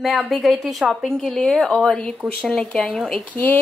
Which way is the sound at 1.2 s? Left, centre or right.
Centre.